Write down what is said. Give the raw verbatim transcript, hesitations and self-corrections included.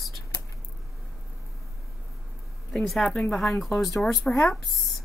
Things happening behind closed doors, perhaps?